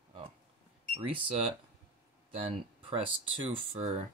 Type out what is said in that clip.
Oh, reset, then press 2 for